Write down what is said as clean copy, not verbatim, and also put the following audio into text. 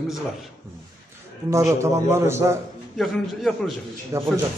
Var. Bunlar da tamamlanırsa Yakınca yapılacak. Yapılacak.